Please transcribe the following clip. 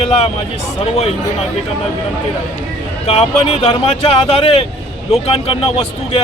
माझी सर्व हिंदू नागरिकांना विनंती राहील का आपणही धर्माच्या आधारे लोकांकडनं वस्तू घ्या.